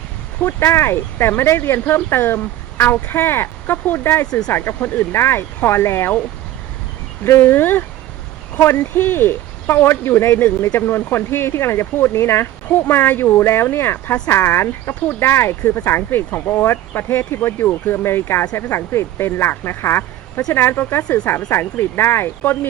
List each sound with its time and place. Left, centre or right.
0.7 s speech: left
7.4 s speech: left
12.6 s speech: left
15.0 s speech: left